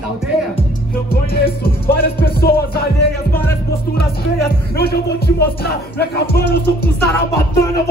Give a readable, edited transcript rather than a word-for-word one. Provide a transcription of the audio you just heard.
Da aldeia? Eu conheço várias pessoas alheias, várias posturas feias. Hoje eu vou te mostrar, não é cabana, eu sou com zarabatana. Eu